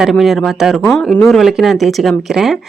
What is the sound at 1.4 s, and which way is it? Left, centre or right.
A woman's voice, centre.